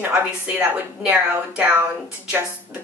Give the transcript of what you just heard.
Obviously that would narrow down to just the